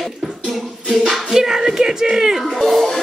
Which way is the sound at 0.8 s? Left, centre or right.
Centre.